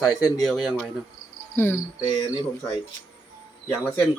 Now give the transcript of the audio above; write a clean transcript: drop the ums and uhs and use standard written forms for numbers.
ใส่เส้นเดียวก็ยังไหวเนาะ แต่อันนี้ผมใส่ อย่างละเส้น